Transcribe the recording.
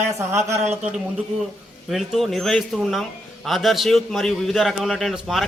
సహకారాలతోటి ముందుకు వెళుతూ నిర్వహిస్తూ ఉన్నాం. ఆదర్శ యూత్ మరియు వివిధ రకములైనటువంటి స్మారక.